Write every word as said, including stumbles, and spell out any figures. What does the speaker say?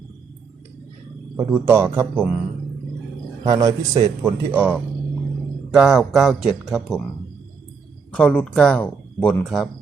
มาดูต่อครับผม ฮานอยพิเศษผลที่ออก เก้าเก้าเจ็ด ครับผม เข้ารุดเก้าบนครับ